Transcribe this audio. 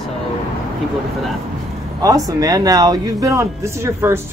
So keep looking for that. Awesome, man. Now, you've been on, this is your first